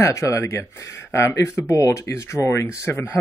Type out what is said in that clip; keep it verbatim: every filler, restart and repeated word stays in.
Try that again. Um, if the board is drawing seven hundred.